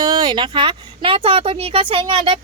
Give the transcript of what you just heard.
เลยนะคะ หน้าจอตัวนี้ก็ใช้งานได้